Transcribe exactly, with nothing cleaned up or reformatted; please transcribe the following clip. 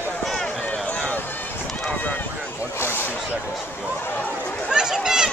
Yeah. one point two seconds to go.